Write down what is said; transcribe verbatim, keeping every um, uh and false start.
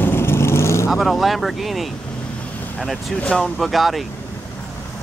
How about a Lamborghini and a two-tone Bugatti?